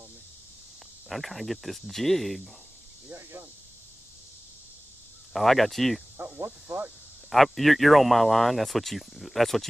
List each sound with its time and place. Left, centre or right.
1.0 s speech: centre
3.2 s speech: right
5.3 s speech: centre
6.4 s speech: right
7.2 s speech: centre